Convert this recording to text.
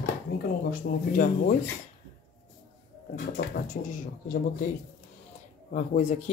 Bem que eu não gosto muito de arroz. Vou botar o pratinho de joca. Já botei o arroz aqui.